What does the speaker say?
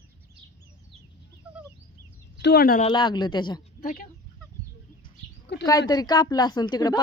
तोंडाला लागलं त्याच्या. काहीतरी कापलं असेल तिकडं.